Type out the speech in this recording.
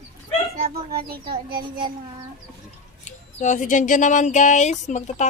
Sabi ko dito, dyan dyan ha. So, si Janjan naman guys, magtata.